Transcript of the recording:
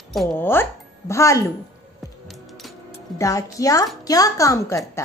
और भालू। डाकिया क्या काम करता?